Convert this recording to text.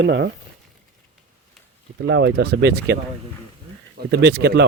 ना, तिथं लावायचं असं बेचक्यात, इथं बेचक्यात लावा.